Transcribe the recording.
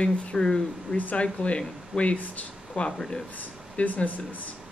Through recycling, waste cooperatives, businesses.